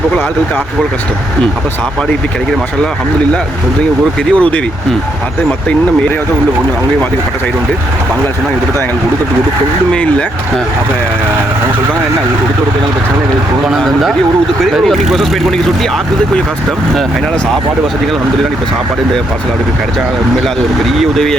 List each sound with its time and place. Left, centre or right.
4.3 s speech: centre
9.9 s speech: centre
13.7 s speech: centre
20.9 s speech: centre